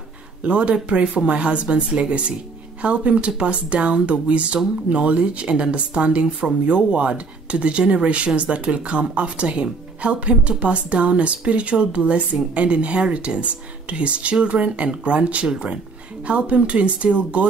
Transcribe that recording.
Lord, I pray for my husband's legacy. Help him to pass down the wisdom, knowledge, and understanding from your word to the generations that will come after him. Help him to pass down a spiritual blessing and inheritance to his children and grandchildren. Help him to instill God.